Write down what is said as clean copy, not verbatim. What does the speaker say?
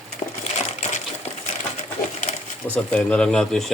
Basta tayo na lang natin siya.